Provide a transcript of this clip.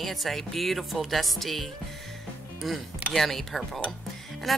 It's a beautiful, dusty, yummy purple. And I